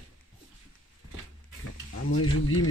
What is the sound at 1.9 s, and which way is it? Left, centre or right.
Speech, left.